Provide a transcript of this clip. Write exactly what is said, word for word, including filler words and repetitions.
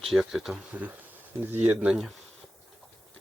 Чи як це там з'єднання.